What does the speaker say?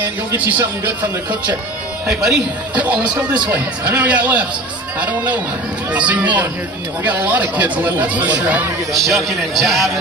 And go get you something good from the cook check. Hey, buddy, come on, let's go this way. How many we got left? I don't know. I see one. We got a lot of kids left, that's for sure. Shucking and jiving.